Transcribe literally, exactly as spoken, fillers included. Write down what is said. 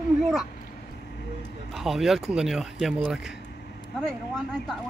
Havyar kullanıyor yem olarak.